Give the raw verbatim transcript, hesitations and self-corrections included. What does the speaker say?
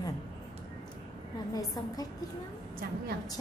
Làm này xong khách thích lắm. Trắng nhỉ?